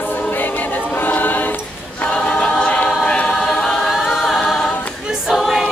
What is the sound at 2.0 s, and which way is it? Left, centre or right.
Choir, left.